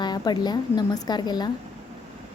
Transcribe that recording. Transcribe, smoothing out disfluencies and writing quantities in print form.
पाया पडल्या, नमस्कार केला.